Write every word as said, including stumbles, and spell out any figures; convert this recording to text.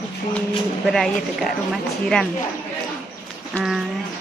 Pergi beraya dekat rumah jiran. Ah.